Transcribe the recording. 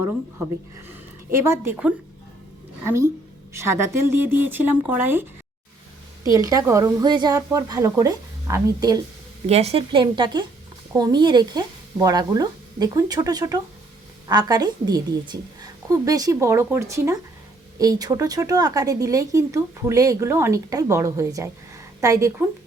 নরম হবে। এবার দেখুন, আমি সাদা তেল দিয়ে দিয়েছিলাম কড়াইয়ে। তেলটা গরম হয়ে যাওয়ার পর ভালো করে আমি তেল গ্যাসের ফ্লেমটাকে কমিয়ে রেখে বড়াগুলো দেখুন ছোট ছোট আকারে দিয়ে দিয়েছি। খুব বেশি বড় করছি না, এই ছোট ছোট আকারে দিলেই কিন্তু ফুলে এগুলো অনেকটাই বড় হয়ে যায়। তাই দেখুন।